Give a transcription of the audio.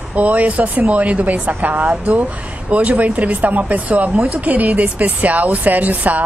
Oi, eu sou a Simone do Bem Sacado. Hoje eu vou entrevistar uma pessoa muito querida e especial, o Sérgio Sá.